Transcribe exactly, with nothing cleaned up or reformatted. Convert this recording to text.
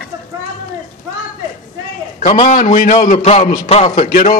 The problem is profit. Say it. Come on, we know the problem's profit. Get over.